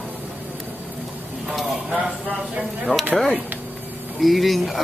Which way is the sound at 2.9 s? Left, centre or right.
Left.